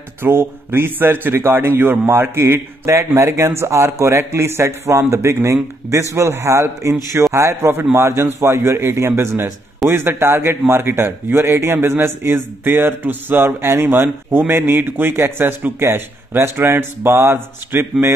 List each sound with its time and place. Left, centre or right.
0.2 s a man's voice: right